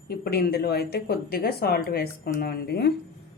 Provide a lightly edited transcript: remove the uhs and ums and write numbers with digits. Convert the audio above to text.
ఇప్పుడు ఇందులో అయితే కొద్దిగా సాల్ట్ వేసుకుందాం అండి.